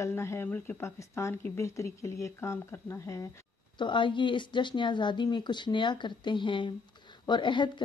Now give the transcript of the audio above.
चलना है, मुल्क पाकिस्तान की बेहतरी के लिए काम करना है। तो आइए इस जश्न आज़ादी में कुछ नया करते हैं और अहद।